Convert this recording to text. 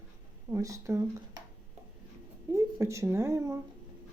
Ось так. І починаємо.